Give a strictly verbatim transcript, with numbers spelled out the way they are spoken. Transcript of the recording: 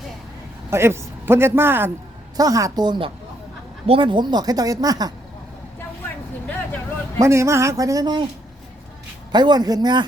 เอาเอฟเพิ่นเอ็ดมาอันเท่าหาตัวดอก โมเมนต์ผมดอกให้เจ้าเอ็ดมา เจ้าอ้วนขึ้นเด้อเจ้ารถ มานี่มาหาข่อยได้ไหม ไผอ้วนขึ้นไหม?